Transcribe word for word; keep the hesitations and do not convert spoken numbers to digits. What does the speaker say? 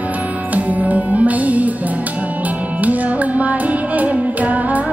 Chiều mây vàng nhớ mãi em ca.